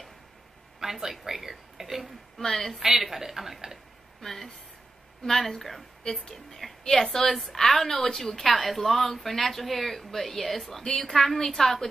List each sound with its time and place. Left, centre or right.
0.7 s a sound: centre
1.2 s speech: centre
2.5 s a woman's voice: centre
2.8 s speech: centre
4.2 s a woman's voice: centre
5.5 s a woman's voice: centre
10.8 s a woman's voice: centre